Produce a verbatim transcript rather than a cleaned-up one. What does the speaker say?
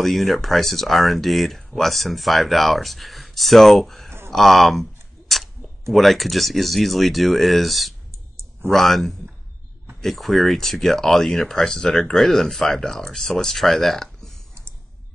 The unit prices are indeed less than five dollars. So um, what I could just as easily do is run a query to get all the unit prices that are greater than five dollars. So let's try that.